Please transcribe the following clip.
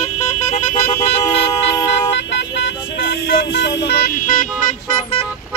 سلمية وان شاء الله غادي يكون خير ان شاء الله.